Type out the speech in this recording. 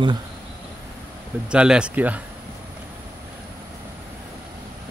Jalan sikit lah.